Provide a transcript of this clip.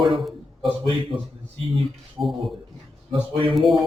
Волю та свої конституційні свободи, на свою мову.